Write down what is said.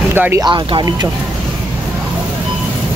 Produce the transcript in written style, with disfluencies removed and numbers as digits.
ગાડી, આ ગાડી જો.